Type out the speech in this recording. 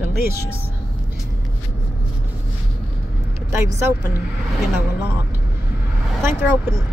Delicious. But they was open, you know, a lot. I think they're open.